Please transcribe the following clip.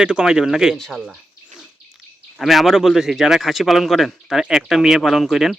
একটু কমাই দেবেন নাকি? ইনশাল্লাহ। আমি আবারও বলতেছি, যারা খাসি পালন করেন তারা একটা মেয়ে পালন করেন।